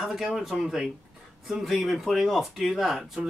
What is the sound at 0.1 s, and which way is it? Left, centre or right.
Speech, centre.